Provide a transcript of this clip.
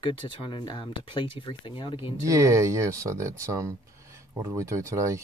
Good to try and deplete everything out again too. Yeah. So that's what did we do today?